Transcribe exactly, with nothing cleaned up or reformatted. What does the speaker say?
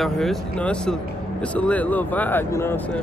Down here, it's, you know, it's a, it's a lit little vibe, you know what I'm saying?